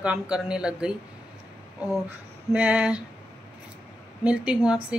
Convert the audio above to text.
काम करने लग गई। और मैं मिलती हूँ आपसे।